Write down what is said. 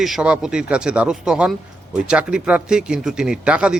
সভাপতির কাছে দ্বারস্থ হন ওই চাকরি প্রার্থী, কিন্তু তিনি টাকা দিতে